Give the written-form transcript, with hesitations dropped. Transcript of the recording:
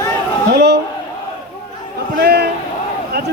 Hello, આપણે.